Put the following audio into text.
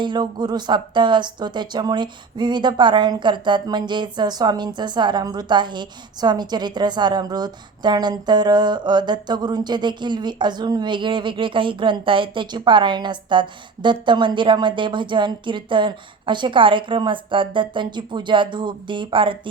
लोक गुरु सप्ताह असतो, त्याच्यामुळे विविध पारायण करतात. म्हणजेच स्वामींचं सारामृत आहे, स्वामीचरित्र सारामृत. त्यानंतर दत्तगुरूंचे देखील अजून वेगळे वेगळे काही ग्रंथ आहेत, त्याची पारायण असतात. दत्त मंदिरामध्ये भजन कीर्तन असे कार्यक्रम असतात. दत्तांची पूजा, धूप, दीप, आरती.